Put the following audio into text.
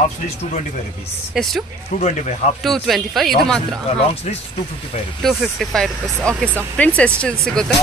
Half sleeves ₹225. ಎಷ್ಟು? 225 half. 225 ಇದು ಮಾತ್ರ. Long sleeves ₹255. ₹255. Okay sir. Prints ಎಷ್ಟು ಸಿಗುತ್ತೆ?